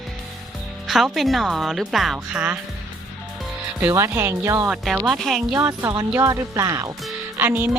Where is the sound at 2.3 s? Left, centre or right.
Right.